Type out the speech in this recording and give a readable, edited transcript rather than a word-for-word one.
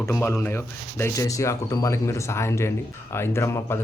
కుటుంబాలు ఉన్నాయో దయచేసి ఆ కుటుంబాలకి మీరు సహాయం చేయండి. ఆ ఇందిరమ్మ పథకం.